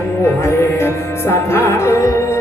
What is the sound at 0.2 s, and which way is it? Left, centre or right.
Music, left.